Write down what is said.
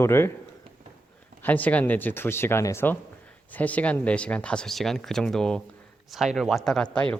를 1시간 내지 2시간에서 3시간, 4시간, 5시간 그 정도 사이를 왔다 갔다 이렇게.